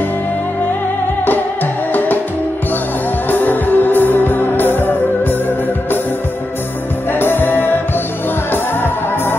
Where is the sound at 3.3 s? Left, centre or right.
Left.